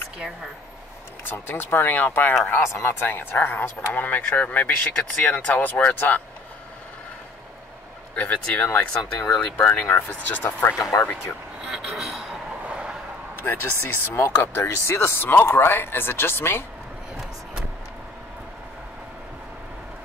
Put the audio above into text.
Scare her. Something's burning out by her house. I'm not saying it's her house, but I want to make sure maybe she could see it and tell us where it's at. If it's even like something really burning or if it's just a freaking barbecue. I just see smoke up there. You see the smoke, right? Is it just me? Yeah, I see it.